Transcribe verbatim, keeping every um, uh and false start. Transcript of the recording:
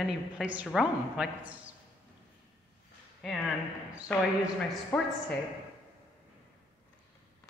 Any place to roam, like, and so I used my sports tape